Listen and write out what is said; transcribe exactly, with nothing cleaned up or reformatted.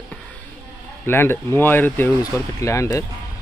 Land மூவாயிரத்தி எழுபது square feet land.